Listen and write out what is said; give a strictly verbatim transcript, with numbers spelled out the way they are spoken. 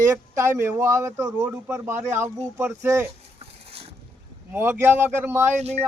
એક ટાઈમ એવો આવે તો રોડ ઉપર બારે આવવું પડશે. મોગ્યા વગર માય નહીં.